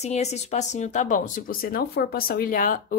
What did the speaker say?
Sim, esse espacinho tá bom. Se você não for passar o